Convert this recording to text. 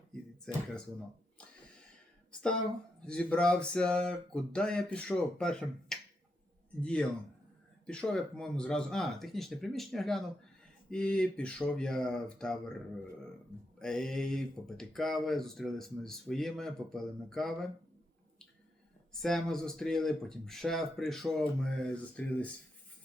І це якраз воно. Встав, зібрався, куди я пішов першим ділом? Пішов я, по-моєму, зразу. А, технічне приміщення глянув. І пішов я в Tower A попити кави, зустрілись ми зі своїми, попили ми кави. Сема зустріли, потім шеф прийшов, ми зустрілись.